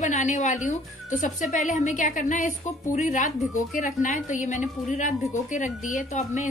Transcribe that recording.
बनाने वाली हूँ। तो सबसे पहले हमें क्या करना है, इसको पूरी रात भिगो के रखना है। तो ये मैंने पूरी रात भिगो के रख दी है। तो अब मैं